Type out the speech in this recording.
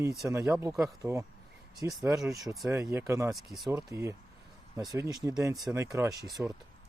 На яблуках, то всі стверджують, що це є канадський сорт, і на сьогоднішній день це найкращий сорт.